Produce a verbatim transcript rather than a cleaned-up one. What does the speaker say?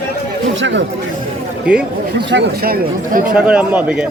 কি? সুখসাগর আম্মা বিঘে।